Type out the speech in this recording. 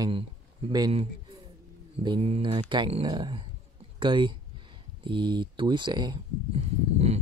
Bên cạnh cây thì túi sẽ.